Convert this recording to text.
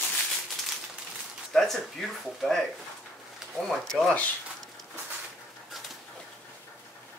That's a beautiful bag. Oh my gosh.